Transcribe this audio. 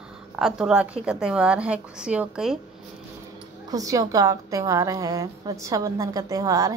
तो राखी का त्यौहार है, खुशियों का त्यौहार है, रक्षाबंधन का त्यौहार।